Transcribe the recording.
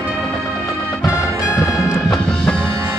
(no speech)